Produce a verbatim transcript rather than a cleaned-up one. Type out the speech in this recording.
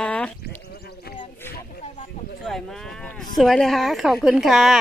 สวยมาก สวยเลยค่ะ ขอบคุณค่ะ